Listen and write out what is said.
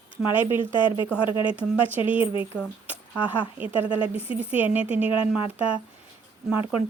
ಮಳೆ ಬೀಳ್ತಾ ಇರಬೇಕು, ಹೊರಗಡೆ ತುಂಬ ಚಳಿ ಇರಬೇಕು. ಆಹಾ, ಈ ಥರದ್ದೆಲ್ಲ ಬಿಸಿ ಬಿಸಿ ಎಣ್ಣೆ ತಿಂಡಿಗಳನ್ನು ಮಾಡ್ಕೊಂಡು.